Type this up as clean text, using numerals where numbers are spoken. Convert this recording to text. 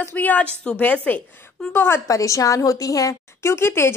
आज सुबह से बहुत परेशान होती हैं, क्योंकि।